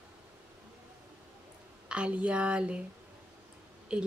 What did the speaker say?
Aliale.